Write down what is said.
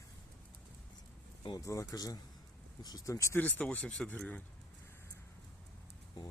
От вона каже, ну щось там 480 гривень.